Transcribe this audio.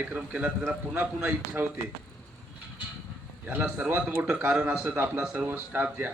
कार्यक्रम केला तर त्याला पुन्हा पुन्हा इच्छा होते. याला सर्वात मोठं कारण असं तर आपला सर्व स्टाफ जे.